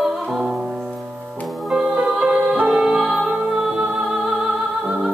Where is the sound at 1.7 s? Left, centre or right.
Centre.